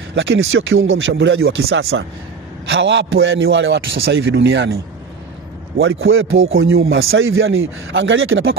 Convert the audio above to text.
Lakini sio kiungo mshambuliaji wa kisasa. Hawapo yani wale watu sasa hivi duniani. Walikuwepo huko nyuma. Sasa hivi yani angalia kina Paco.